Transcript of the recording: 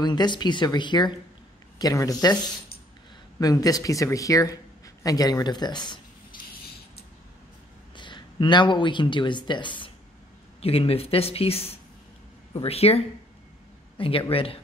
Moving this piece over here, getting rid of this, moving this piece over here, and getting rid of this. Now what we can do is this. You can move this piece over here and get rid